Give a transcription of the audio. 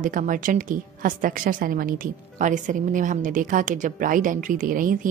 राधिका मर्चेंट की हस्ताक्षर सेरेमनी थी और इस सेरेमनी में हमने देखा कि जब ब्राइड एंट्री दे रही थी।